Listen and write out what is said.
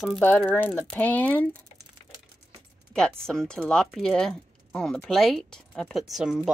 Some butter in the pan. Got some tilapia on the plate. I put some